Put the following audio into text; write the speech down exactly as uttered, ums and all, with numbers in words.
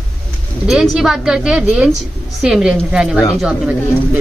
Range की बात करते हैं, range same range रहने वाली है जो आपने बताई है।